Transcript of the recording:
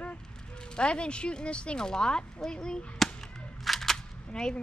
But I've been shooting this thing a lot lately, and I even